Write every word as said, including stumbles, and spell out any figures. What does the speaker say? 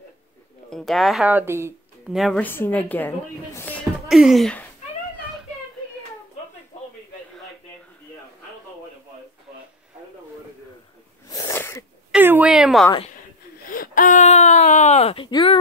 And that how they never seen again. Don't even say it out loud. I don't like Dan T D M. Something told me that you like Dan T D M. I don't know what it was, but I don't know what it is. Where am I? Ah, you're.